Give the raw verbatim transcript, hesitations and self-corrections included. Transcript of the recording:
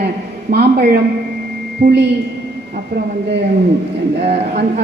மாம்பழம், புளி, அப்புறம் வந்து இந்த அந்த.